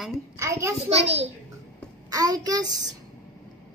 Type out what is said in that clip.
I guess The bunny. I guess.